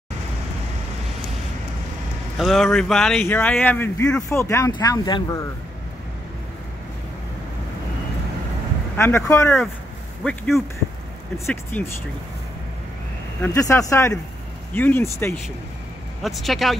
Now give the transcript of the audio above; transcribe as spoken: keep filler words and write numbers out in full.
Hello everybody, here I am in beautiful downtown Denver. I'm the corner of Wickenheiser and sixteenth Street. And I'm just outside of Union Station. Let's check out